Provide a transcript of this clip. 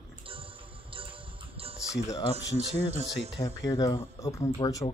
See the options here. Let's say tap here to open virtual